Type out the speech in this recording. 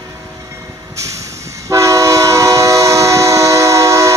(no speech)